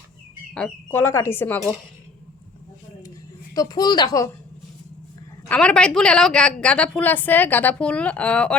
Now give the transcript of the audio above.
আর কলা কাটিছে মাগো। তো ফুল দেখো, আমার বাড়িত বলে এলাও গাঁদা ফুল আছে, গাঁদা ফুল।